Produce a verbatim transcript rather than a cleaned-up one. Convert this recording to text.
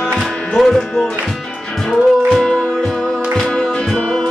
Lord of Lords, Lord of